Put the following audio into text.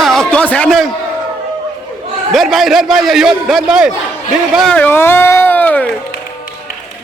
ออกตัว 100,000 เดินไป เดินไป อย่าหยุด เดินไป ดีไป โอ้ย